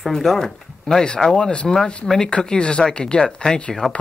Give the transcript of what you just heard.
From Don. Nice. I want as many cookies as I could get. Thank you. I'll put